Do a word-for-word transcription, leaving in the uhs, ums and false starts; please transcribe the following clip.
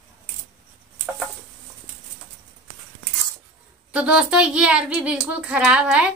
तो दोस्तों ये अरबी बिल्कुल खराब है।